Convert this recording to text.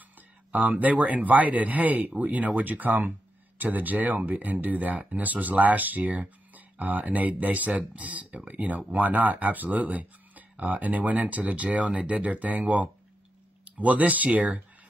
They were invited, hey, you know, would you come to the jail and do that? And this was last year. And they said, you know, why not? Absolutely. And they went into the jail and they did their thing. Well, this year,